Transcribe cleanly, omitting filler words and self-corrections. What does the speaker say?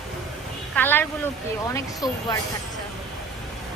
কালারগুলো কি অনেক সোভার থাকছে।